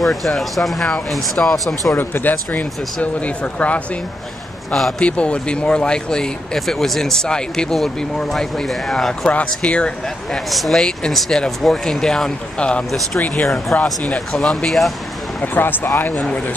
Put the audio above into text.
Were to somehow install some sort of pedestrian facility for crossing, people would be more likely, if it was in sight, people would be more likely to cross here at Slate instead of working down the street here and crossing at Columbia across the island where there's